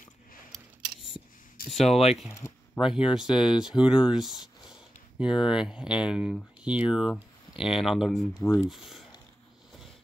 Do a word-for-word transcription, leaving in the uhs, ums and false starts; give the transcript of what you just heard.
So like right here it says Hooters here and here and on the roof.